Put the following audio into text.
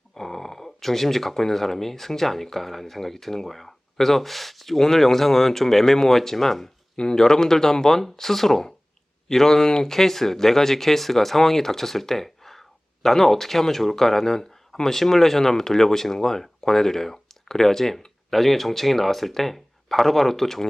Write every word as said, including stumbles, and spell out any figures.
어, 중심지 갖고 있는 사람이 승자 아닐까라는 생각이 드는 거예요. 그래서 오늘 영상은 좀 애매모호했지만 음, 여러분들도 한번 스스로 이런 케이스, 네 가지 케이스가 상황이 닥쳤을 때 나는 어떻게 하면 좋을까라는 한번 시뮬레이션을 한번 돌려보시는 걸 권해드려요. 그래야지 나중에 정책이 나왔을 때 바로바로 또 정리.